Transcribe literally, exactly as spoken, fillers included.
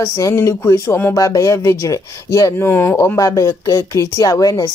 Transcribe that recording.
Ɛne ne kuo so wɔn ba bɛyɛ vigil yɛ no, wɔn ba bɛyɛ create awareness.